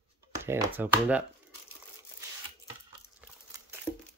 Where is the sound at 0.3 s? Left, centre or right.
Centre.